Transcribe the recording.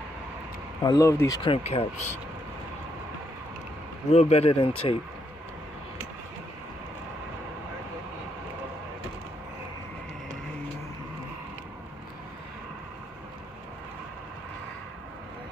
I love these crimp caps. Real better than tape.